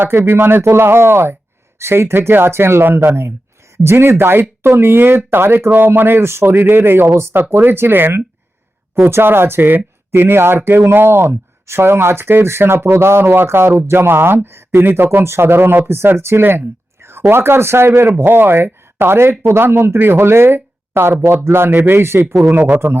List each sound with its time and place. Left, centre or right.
0.3 s speech: right
22.5 s speech: right